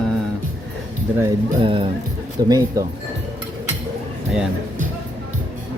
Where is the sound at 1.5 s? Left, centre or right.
Right.